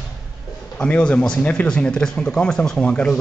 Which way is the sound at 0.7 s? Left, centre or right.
Centre.